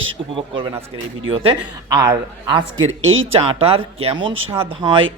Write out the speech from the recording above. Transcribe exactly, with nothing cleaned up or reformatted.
উপভোগ করবেন আজকের এই ভিডিওতে। আর আজকের এই চাটার কেমন স্বাদ হয়।